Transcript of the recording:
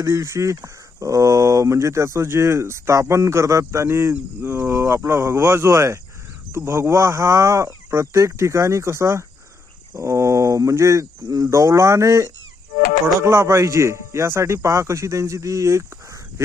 दिवशी म्हणजे त्याचं जे स्थापन करतात आणि आपला भगवा जो आहे तो भगवा हा प्रत्येक ठिकाणी कसा म्हणजे डौलाने फडकला पाहिजे, यासाठी पहा कशी त्यांची ती एक.